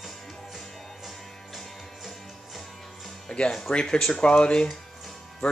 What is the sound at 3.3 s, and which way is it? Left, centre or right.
Music, centre.